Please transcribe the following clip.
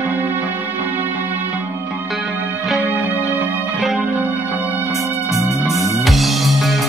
(no speech)